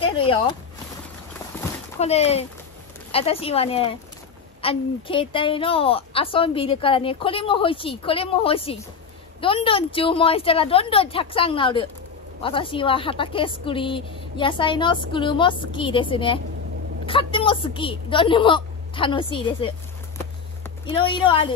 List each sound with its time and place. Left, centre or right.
0.0 s a sound: centre
2.0 s a woman's voice: centre
20.8 s a woman's voice: centre